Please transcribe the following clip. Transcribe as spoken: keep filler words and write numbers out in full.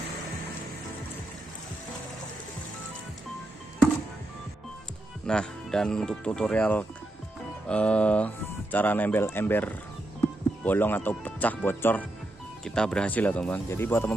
Nah, dan untuk tutorial eh, cara nempel ember bolong atau pecah bocor kita berhasil ya teman-teman. Jadi buat teman